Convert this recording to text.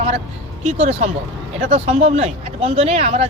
আমরা কি করে সম্ভব? এটা তো সম্ভব নয়। আজ বন্ধ নেই আমরা।